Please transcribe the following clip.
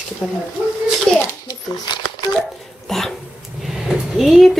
Полин. Вот здесь. Да. И